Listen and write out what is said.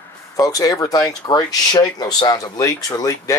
Folks, everything's great shape. No signs of leaks or leak damage.